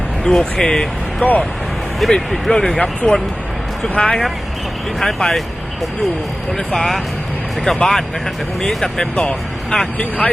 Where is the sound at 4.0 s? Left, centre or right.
Left.